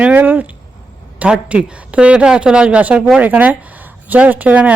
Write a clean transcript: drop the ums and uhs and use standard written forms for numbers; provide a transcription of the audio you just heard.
30। তো এটা চলে আসবে। আসার পর এখানে জাস্ট এখানে।